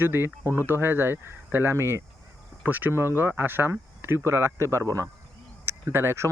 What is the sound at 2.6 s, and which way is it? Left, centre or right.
Speech, right.